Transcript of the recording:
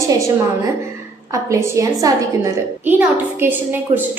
ശേഷമാണ് അപ്ലൈ ചെയ്യാൻ സാധിക്കുന്നത്. ഈ നോട്ടിഫിക്കേഷനെ കുറിച്ചിട്ട്.